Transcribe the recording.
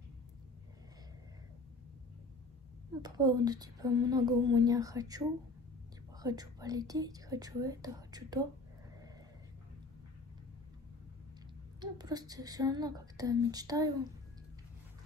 Ну, по поводу, типа, много у меня хочу, типа, хочу полететь, хочу это, хочу то. Ну, просто все равно как-то мечтаю.